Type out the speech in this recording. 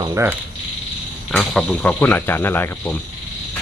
องเด้อ เอาขอบคุณขอบคุณอาจารย์หลายๆครับผม